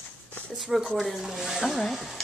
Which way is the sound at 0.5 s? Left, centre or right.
Centre.